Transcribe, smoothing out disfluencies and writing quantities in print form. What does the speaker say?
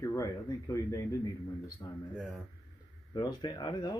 You're right. I think Killian Dain did need to win this time, man. Yeah. But I